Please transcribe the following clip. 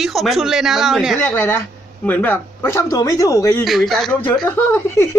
ครบชุดเลยนะเราเนี่ย มันเหมือนเขาเรียกอะไรนะ เหมือนแบบว่าทำตัวไม่ถูกไอ้อยู่ๆการครบชุด